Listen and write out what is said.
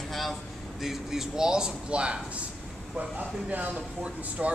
Have these walls of glass, but up and down the port and starboard.